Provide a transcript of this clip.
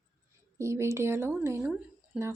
ఈ వీడియోలో నేను నా